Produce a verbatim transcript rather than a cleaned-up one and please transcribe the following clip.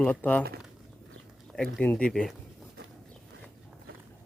লতা একদিন দিবে।